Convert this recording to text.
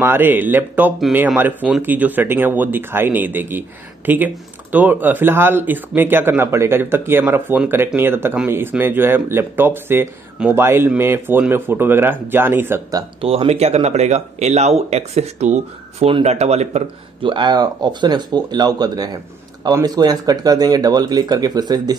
हमारे लैपटॉप में हमारे फ़ोन की जो सेटिंग है वो दिखाई नहीं देगी, ठीक है। तो फिलहाल इसमें क्या करना पड़ेगा, जब तक कि हमारा फ़ोन कनेक्ट नहीं है तब तक हम इसमें जो है लैपटॉप से मोबाइल में फ़ोन में फ़ोटो वगैरह जा नहीं सकता। तो हमें क्या करना पड़ेगा, allow access to phone data वाले पर जो ऑप्शन है उसको अलाउ कर देना है। अब हम इसको यहाँ से कट कर देंगे, डबल क्लिक करके फिर से।